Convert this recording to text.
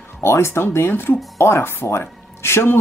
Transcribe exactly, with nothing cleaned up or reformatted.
Ora estão dentro, ora fora. Chamam.